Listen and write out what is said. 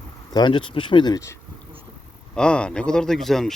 Daha önce tutmuş muydun hiç? Aa, ne kadar da güzelmiş.